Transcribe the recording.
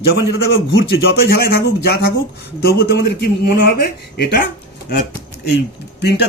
যখন যেটা দেখো ঘুরছে, যতই ঝালাই থাকুক যা থাকুক, তবু তোমাদের কি মনে হবে এটা এই পিনটা।